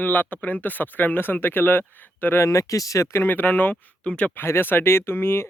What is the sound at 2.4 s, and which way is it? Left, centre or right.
Speech, left.